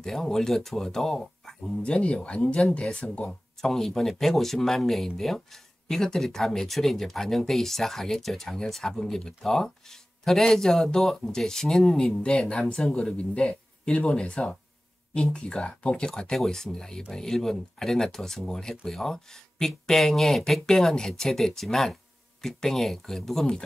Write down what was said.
월드 투어도 완전히 완전 대성공. 총 이번에 150만 명인데요. 이것들이 다 매출에 이제 반영되기 시작하겠죠. 작년 4분기부터. 트레저도 이제 신인인데 남성 그룹인데 일본에서 인기가 본격화되고 있습니다. 이번에 일본 아레나 투어 성공을 했고요. 빅뱅은 해체됐지만 빅뱅의 그 누굽니까?